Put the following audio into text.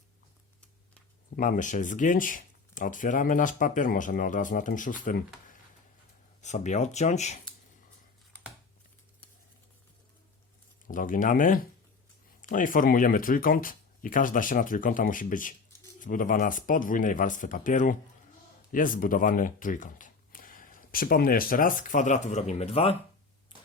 Mamy 6 zgięć. Otwieramy nasz papier. Możemy od razu na tym szóstym sobie odciąć. Doginamy. No i formujemy trójkąt. I każda ściana trójkąta musi być zbudowana z podwójnej warstwy papieru. Jest zbudowany trójkąt. Przypomnę jeszcze raz, kwadratów robimy 2.